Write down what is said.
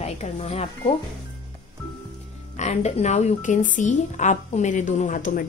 Dry करना है आपको। And now you can see आपको मेरे दोनों हाथों में।